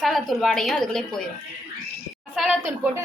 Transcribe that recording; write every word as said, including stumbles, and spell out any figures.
மசாலாத்தூள் வாடையும் அதுக்குள்ளே போயிடும். மசாலாத்தூள் போட்டு.